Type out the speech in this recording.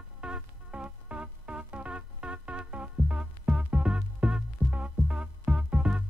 (no speech)